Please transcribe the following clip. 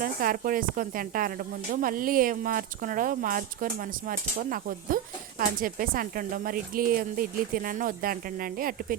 కారపొడి వేసుకొని తింటా అన్నాడు ముందు. మళ్ళీ ఏం మార్చుకున్నాడో మార్చుకొని మనసు మార్చుకొని నాకు వద్దు అని చెప్పేసి అంటుండు. మరి ఇడ్లీ ఉంది, ఇడ్లీ తినను వద్దు అంటుండండి. అట్టు.